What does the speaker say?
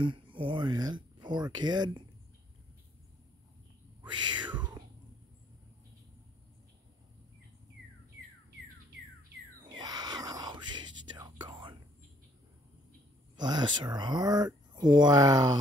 Boy, that poor kid. Whew. Wow, she's still going. Bless her heart. Wow.